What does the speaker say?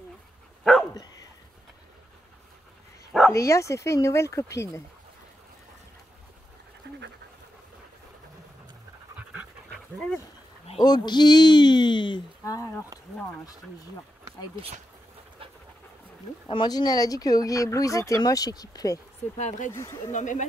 Léa s'est fait une nouvelle copine. Oggy. Ah alors toi, hein, je te jure. Allez, descends. Amandine, elle a dit que Oggy et Blue, ils étaient moches et qu'ils puaient. C'est pas vrai du tout. Non mais